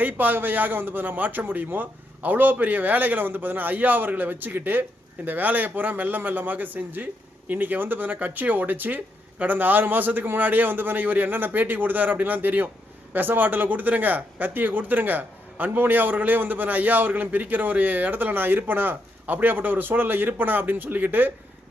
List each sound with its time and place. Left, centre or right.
0.0 s a man's voice: right